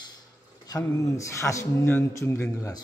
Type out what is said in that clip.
한 40년쯤 된 것 같습니다.